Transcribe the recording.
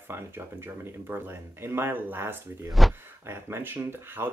Find a job in Germany, in Berlin. In my last video, I had mentioned how